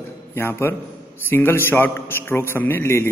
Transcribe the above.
यहाँ पर single short strokes हमने ले लिए।